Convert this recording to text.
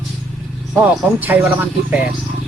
พ่อของชัยวรมันที่8